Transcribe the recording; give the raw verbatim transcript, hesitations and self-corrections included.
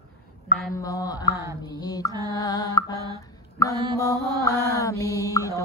南无阿弥陀佛，南无阿弥陀。